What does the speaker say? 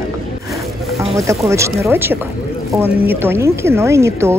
А вот такой вот шнурочек. Он не тоненький, но и не толстый.